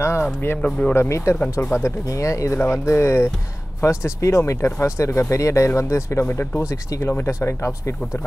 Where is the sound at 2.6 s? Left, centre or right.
Left.